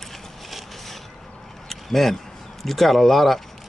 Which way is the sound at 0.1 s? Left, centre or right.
Centre.